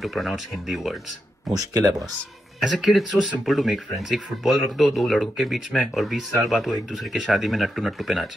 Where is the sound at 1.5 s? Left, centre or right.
Right.